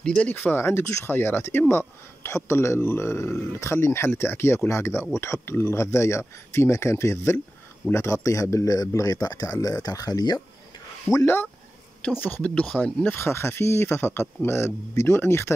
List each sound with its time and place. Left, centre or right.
0.0 s speech: centre
0.3 s speech: left
11.1 s speech: centre
12.2 s speech: left
13.1 s speech: left